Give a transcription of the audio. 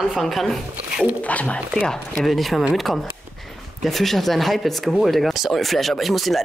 Anfangen kann. Oh, warte mal. Digga, er will nicht mehr mal mitkommen. Der Fisch hat seinen Hype jetzt geholt, Digga. Sorry, Flash, aber ich muss ihn leider